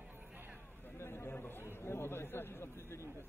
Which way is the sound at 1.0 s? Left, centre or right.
Left.